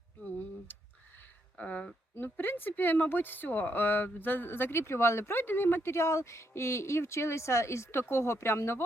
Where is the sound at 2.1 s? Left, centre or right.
Left.